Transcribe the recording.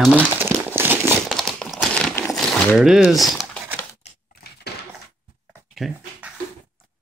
There it is. Okay.